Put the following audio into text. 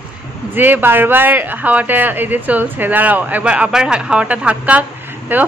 যে বারবার হাওয়াটা এই যে চলছে, দাঁড়াও একবার আবার হাওয়াটা ধাক্কা, দেখো।